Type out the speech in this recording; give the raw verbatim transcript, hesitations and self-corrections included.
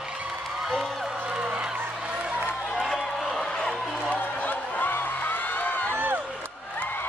Four special ones. And we don't know, there are two more special ones. You will see.